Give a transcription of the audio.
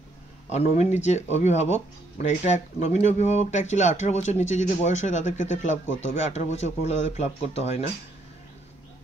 আর nominee যে অভিভাবক, মানে এটা নমিনি অভিভাবকটা অ্যাকচুয়ালি 18 বছর নিচে যদি বয়স হয় তাদের ক্ষেত্রে ফিল আপ করতে হবে, 18 বছর উপর হলে তাদের ফিল আপ করতে হয় না।